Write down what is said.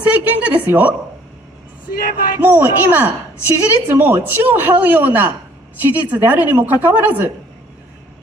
政権がですよ、もう今、支持率も地を這うような支持率であるにもかかわらず。